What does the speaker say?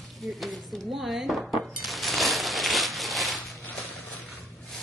Here is one.